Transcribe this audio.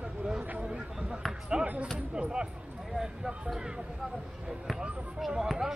Tak, super, strasznie.